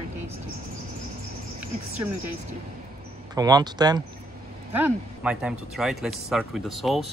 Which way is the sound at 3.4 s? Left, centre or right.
Centre.